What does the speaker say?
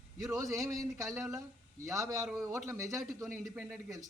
ఈరోజు ఏమైంది కళ్యాణ్లో 50-60 ఓట్ల మెజార్టీతో ఇండిపెండెంట్ గెలిచి.